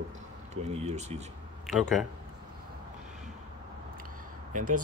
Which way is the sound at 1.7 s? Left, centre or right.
Centre.